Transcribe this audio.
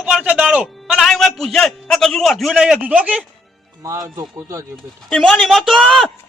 પડશે દાડો. અને આ મેં પૂછે, આ કશું રોધ્યું નહીં હતું તો કે. મારો ધોકો તો હજી બેટા. ઈમો ને ઈમો તો.